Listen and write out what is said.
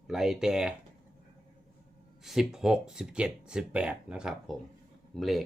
ไล่แต่ 16 17 18 นะครับผมเลข